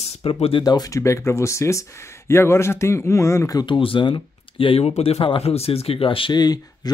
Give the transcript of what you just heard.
Para poder dar o feedback para vocês. E agora já tem um ano que eu estou usando. E aí eu vou poder falar para vocês o que eu achei.